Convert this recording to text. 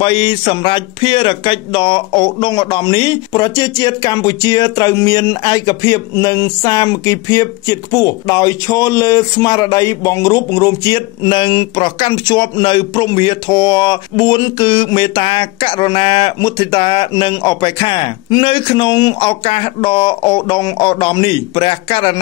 បីសម្រេចភារកិច្ចដ៏ឧត្តុង្គឧត្តមនេះ ប្រជាជាតិកម្ពុជាត្រូវមានឯកភាពនិងសាមគ្គីភាពជាតិខ្ពស់ ដោយឈរលើស្មារតីបង្រួបបង្រួមជាតិ និងប្រកាន់ភ្ជាប់នៅព្រហ្មវិហារធម៌4 គឺមេត្តា ករុណា មុទិតា និងឧបេក្ខា។ នៅក្នុងឱកាសដ៏ឧត្តុង្គឧត្តមនេះ ព្រះករុ